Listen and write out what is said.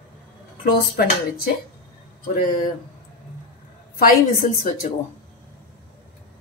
Close பண்ணி வச்சு ஒரு 5 விசில்ஸ் வச்சுருவோம்.